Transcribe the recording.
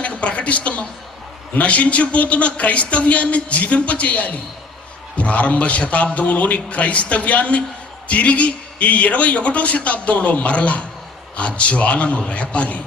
ప్రకటిస్తున్నాం. నశించిపోతున్న క్రైస్తవ్యాన్ని జీవింపచేయాలి. ప్రారంభ శతాబ్దంలోని క్రైస్తవ్యాన్ని తిరిగి ఈ 21వ శతాబ్దంలో మరలా ఆ జ్వాలను రేపాలి.